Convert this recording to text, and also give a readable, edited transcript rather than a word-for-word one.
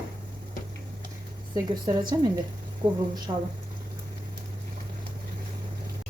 Sizə göstərəcəm indi qovrulmuş halını.